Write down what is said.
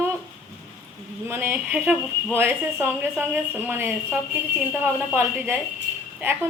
মানে একটা বয়সের সঙ্গে সঙ্গে মানে সব কিছু চিন্তা ভাবনা পাল্টে যায়। এখন।